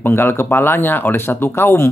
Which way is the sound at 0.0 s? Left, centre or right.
Left.